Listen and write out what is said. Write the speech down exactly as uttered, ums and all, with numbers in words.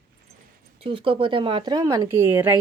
చూసుకోకపోతే మాత్రం మనకి రైట్.